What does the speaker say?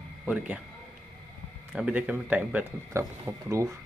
और क्या, अभी देखिए मैं टाइम बता देता आपको प्रूफ।